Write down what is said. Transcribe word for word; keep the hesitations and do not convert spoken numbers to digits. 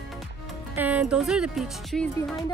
And those are the peach trees behind us.